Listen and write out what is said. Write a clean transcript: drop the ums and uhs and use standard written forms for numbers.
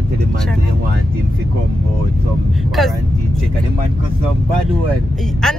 Tell the man say they want him to come out some quarantine check and the man cause some bad one. And